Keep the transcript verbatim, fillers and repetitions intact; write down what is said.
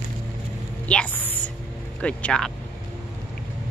Yes. Good job.